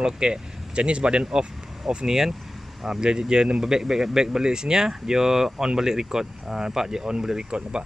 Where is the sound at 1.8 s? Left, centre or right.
Centre.